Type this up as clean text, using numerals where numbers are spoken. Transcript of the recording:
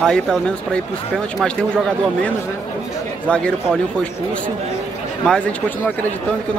Aí pelo menos para ir para os pênaltis, mas tem um jogador a menos, né? O zagueiro Paulinho foi expulso. Mas a gente continua acreditando que o